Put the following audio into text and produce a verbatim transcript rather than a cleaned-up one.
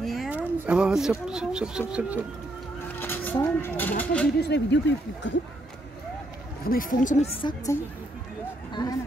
Maar sop, sop, sop, sop, sop, sop. So, maak jy video's by video op die groep. Ek my phone in my sak, sy.